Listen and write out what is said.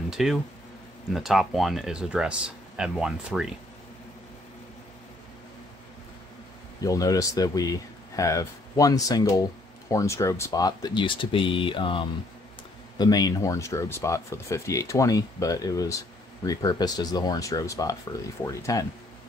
2, and the top one is address M13. You'll notice that we have one single horn strobe spot that used to be the main horn strobe spot for the 5820, but it was repurposed as the horn strobe spot for the 4010.